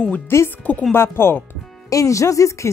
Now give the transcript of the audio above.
With this cucumber pulp. In Josie's